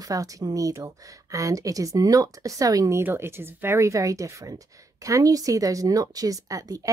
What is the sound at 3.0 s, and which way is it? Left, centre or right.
Speech, right.